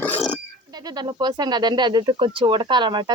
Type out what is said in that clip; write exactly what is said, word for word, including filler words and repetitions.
అయితే దాంట్లో పోసాం కదండి, అదైతే కొంచెం ఉడకాలన్నమాట.